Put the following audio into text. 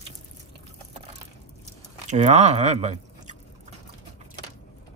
यहाँ है भाई।